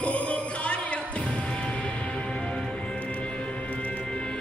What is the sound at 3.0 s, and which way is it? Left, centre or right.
Music, left.